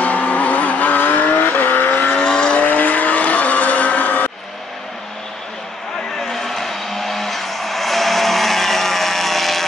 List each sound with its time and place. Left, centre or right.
0.0 s vehicle: left
2.1 s vehicle: centre
2.6 s vehicle: left
6.3 s vehicle: centre